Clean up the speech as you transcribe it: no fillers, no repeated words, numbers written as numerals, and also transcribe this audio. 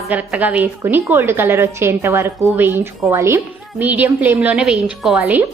జాగ్రత్తగా వేసుకుని gold colour వచ్చేంత వరకు వేయించుకోవాలి. మీడియం ఫ్లేమ్లోనే వేయించుకోవాలి.